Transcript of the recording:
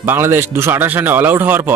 বাংলাদেশ 228 রানে all out হওয়ার পর।